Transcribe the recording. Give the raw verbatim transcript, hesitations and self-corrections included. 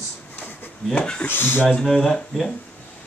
Yeah, you guys know that, yeah?